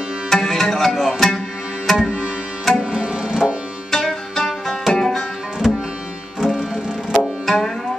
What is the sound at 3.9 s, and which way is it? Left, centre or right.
Music, centre.